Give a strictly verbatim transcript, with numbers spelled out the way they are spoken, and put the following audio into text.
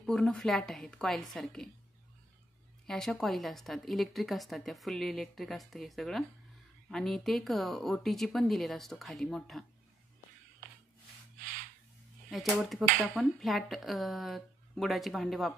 पूर्ण फ्लॅट आहेत कॉईलसारखे. ह्या अशा कॉईल असतात, इलेक्ट्रिक असतात त्या, फुल्ली इलेक्ट्रिक असतं हे सगळं. आणि ते एक O T G पण दिलेला असतो खाली मोठा. याच्यावरती फक्त आपण फ्लॅट बुडाचे भांडे वापर.